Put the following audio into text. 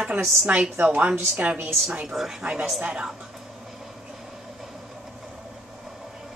Not gonna snipe though. I'm just gonna be a sniper. I messed that up.